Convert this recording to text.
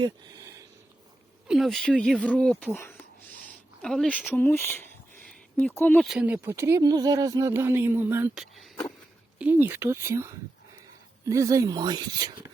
На всю Європу. Але ж чомусь нікому це не потрібно зараз на даний момент. І ніхто цим не займається.